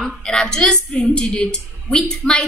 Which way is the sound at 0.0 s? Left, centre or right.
Centre.